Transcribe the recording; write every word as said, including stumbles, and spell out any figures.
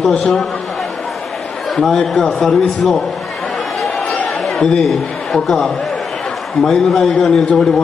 సంతోషం. నా యొక్క సర్వీస్లో ఇది ఒక మైలురాయిగా నిలిచబడి.